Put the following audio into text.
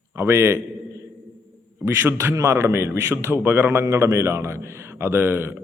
അവയെ വിശുദ്ധന്മാരുടെ മേൽ, വിശുദ്ധ ഉപകരണങ്ങളുടെ മേലാണ് അത്.